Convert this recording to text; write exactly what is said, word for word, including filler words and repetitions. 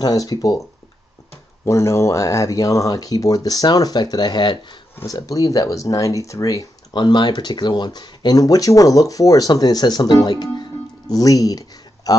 Sometimes people want to know, I have a Yamaha keyboard. The sound effect that I had was, I believe that was ninety-three on my particular one. And what you want to look for is something that says something like lead.